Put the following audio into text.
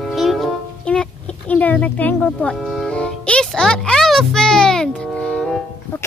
In the rectangle pot is an elephant.